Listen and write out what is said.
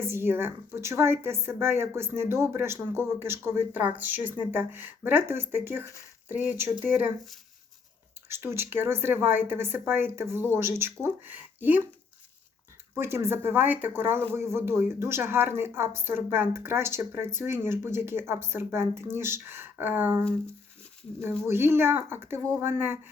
З'їли. Почуваєте себе якось недобре, шлунково-кишковий тракт, щось не те. Берете ось таких 3-4 штучки, розриваєте, висипаєте в ложечку і потім запиваєте кораловою водою. Дуже гарний абсорбент, краще працює, ніж будь-який абсорбент, ніж вугілля активоване.